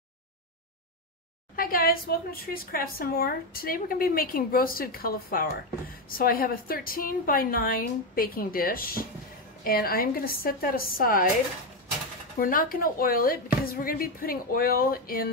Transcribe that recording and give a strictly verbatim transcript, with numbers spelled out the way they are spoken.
Hi guys, welcome to Trees Crafts and More. Today we're gonna be making roasted cauliflower. So I have a thirteen by nine baking dish, and I'm gonna set that aside. We're not gonna oil it because we're gonna be putting oil in.